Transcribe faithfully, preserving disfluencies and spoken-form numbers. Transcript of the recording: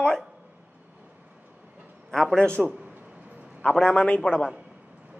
હોય. આપણે શું, આપણે આમાં નહીં પડવાનું.